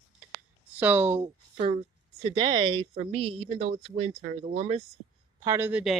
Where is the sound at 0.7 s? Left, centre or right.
Centre.